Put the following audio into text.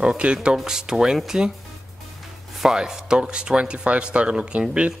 Okay, Torx 25. Torx 25 start looking bit.